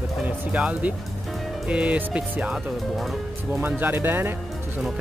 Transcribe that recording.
Per tenersi caldi, e speziato, è buono, si può mangiare bene, ci sono.